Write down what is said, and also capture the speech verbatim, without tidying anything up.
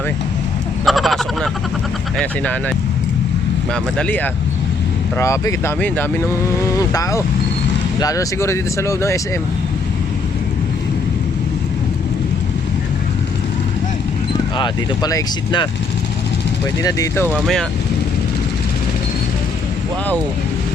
Kami. Nakapasok na. Ayan si nanay. Mamadali ah. Traffic, dami, dami ng tao. Lalo na siguro dito sa loob ng S M. Ah, dito pala exit na. Pwede na dito mamaya. Wow.